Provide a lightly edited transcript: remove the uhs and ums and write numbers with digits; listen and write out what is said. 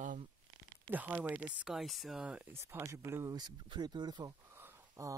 The highway, the sky is partially blue, it's pretty beautiful.